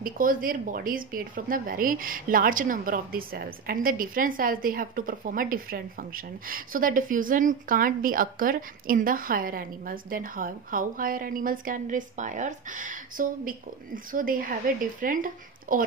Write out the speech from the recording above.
Because their body is made from the very large number of the cells, and the different cells, they have to perform a different function. So the diffusion can't be occur in the higher animals. Then how higher animals can respire? So they have a different